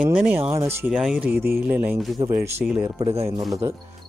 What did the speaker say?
എങ്ങനെയാണ് ശരിയായ രീതിയിൽ ലൈംഗിക വേഴ്ചയിൽ ഏർപ്പെടുക എന്നുള്ളത്?